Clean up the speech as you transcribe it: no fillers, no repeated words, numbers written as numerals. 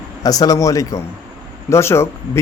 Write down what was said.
আসসালামু আলাইকুম দর্শক।